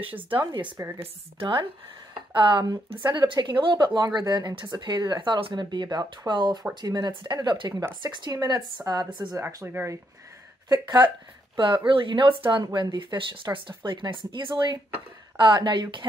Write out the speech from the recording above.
Fish is done, the asparagus is done. This ended up taking a little bit longer than anticipated. I thought it was going to be about 12, 14 minutes. It ended up taking about 16 minutes. This is actually very thick cut, but really, you know it's done when the fish starts to flake nice and easily. Now you can